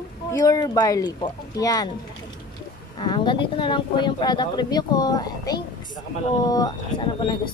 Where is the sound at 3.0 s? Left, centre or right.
Centre.